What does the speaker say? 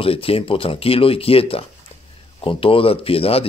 de tiempo tranquilo y quieta, con toda piedad.